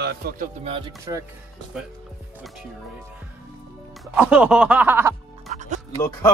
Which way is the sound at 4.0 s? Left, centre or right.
Centre.